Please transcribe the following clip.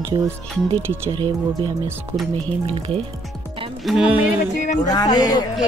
जो हिंदी टीचर है वो भी हमें स्कूल में ही मिल गए। मेरे बच्चे भी।